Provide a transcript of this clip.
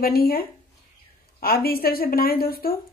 बनी है। आप भी इस तरह से बनाएं दोस्तों।